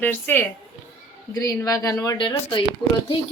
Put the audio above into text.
છે green વાઘાનો order હતો, એ પૂરો થઈ ગયો.